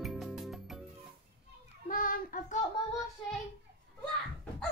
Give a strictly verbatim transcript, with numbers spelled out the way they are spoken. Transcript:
Mum, I've got more washing.